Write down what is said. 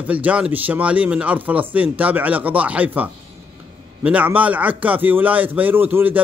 في الجانب الشمالي من أرض فلسطين تابعة لقضاء حيفا. من أعمال عكا في ولاية بيروت. ولد.